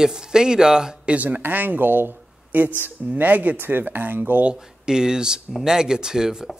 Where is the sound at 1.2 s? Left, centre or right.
Right.